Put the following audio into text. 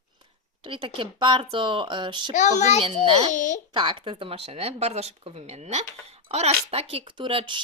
Czyli takie bardzo szybko wymienne. Tak, to jest do maszyny. Bardzo szybko wymienne. Oraz takie, które